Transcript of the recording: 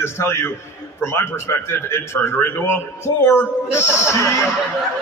Just tell you, from my perspective, it turned her into a whore. She